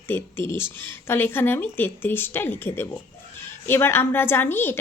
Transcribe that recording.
33। তাহলে এখানে আমি 33টা লিখে দেব। এবার আমরা জানি এটা।